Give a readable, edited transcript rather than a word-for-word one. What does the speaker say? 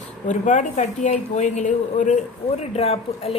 ഒരുപാട് കട്ടിയായി പോയെങ്കിൽ ഒരു ഡ്രാപ്പ് അല്ലെങ്കിൽ.